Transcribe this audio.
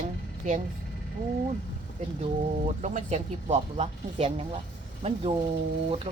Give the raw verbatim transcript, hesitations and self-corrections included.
เสียงพูนเป็นโยดลงมันเสียงผีปอบบ่วะมันเสียงหยังวะมันโยดลง